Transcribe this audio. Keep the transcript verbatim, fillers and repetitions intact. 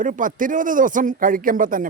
ഒരു പത്തിരുപത് ദിവസം കഴിക്കുമ്പോൾ തന്നെ.